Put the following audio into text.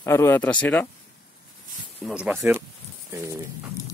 La rueda trasera nos va a hacer